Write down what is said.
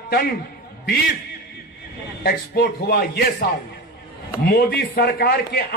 Ton beef export हुआ ये साल। मोदी सरकार के।